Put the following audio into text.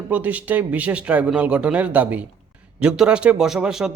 প্রতিষ্ঠায় বিশেষ ট্রাইব্যুনাল গঠনের দাবি। যুক্তরাষ্ট্রে বসবাসরত।